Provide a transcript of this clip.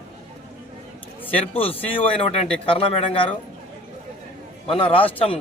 సెర్పు CEO అయినటువంటి కరుణా madam గారు, మన రాష్ట్రం